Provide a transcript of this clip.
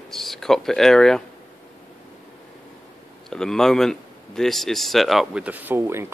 This is the cockpit area. At the moment, this is set up with the full